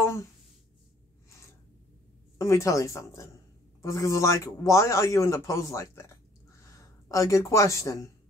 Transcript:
Let me tell you something. Because, like, why are you in the pose like that? A good question.